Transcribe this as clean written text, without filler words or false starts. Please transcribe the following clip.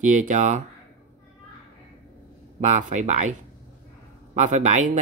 Chia cho 3,7. 3,7 chúng ta.